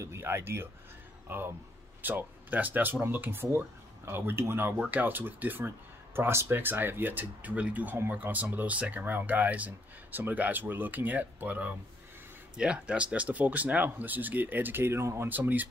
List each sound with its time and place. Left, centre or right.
0.0 s speech: right
12.5 s speech: centre